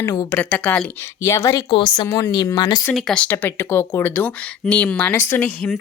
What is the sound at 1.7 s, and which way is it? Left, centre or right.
Speech, left.